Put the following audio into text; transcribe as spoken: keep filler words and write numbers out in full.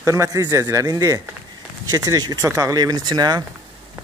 Hörmətli izləyicilər, indi keçirik üç otaqlı evin içinə.